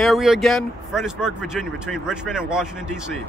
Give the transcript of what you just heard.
Area again? Fredericksburg, Virginia, between Richmond and Washington, D.C.